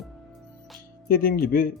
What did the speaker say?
Dediğim gibi.